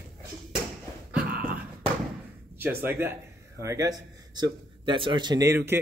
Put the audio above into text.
Just like that. All right, guys. So that's our Tornado kick.